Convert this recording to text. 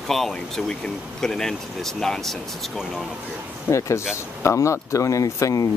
Call him so we can put an end to this nonsense that's going on up here. Yeah, because I'm not doing anything.